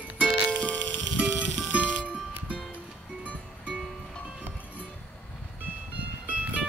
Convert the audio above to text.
(no speech)